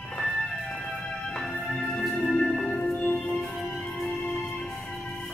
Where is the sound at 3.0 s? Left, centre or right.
Left.